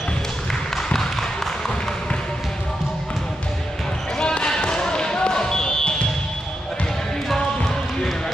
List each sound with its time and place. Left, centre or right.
4.2 s basketball bounce: left
7.3 s basketball bounce: centre